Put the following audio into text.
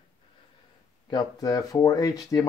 Got 4 HDMI.